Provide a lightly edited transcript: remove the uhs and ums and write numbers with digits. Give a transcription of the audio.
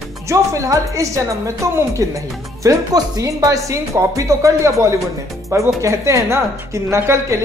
जो फिलहाल इस जन्म में तो मुमकिन नहीं। फिल्म को scene bye scene copy तो कर लिया बॉलीवुड ने, पर वो कहते हैं ना कि नकल के लिए।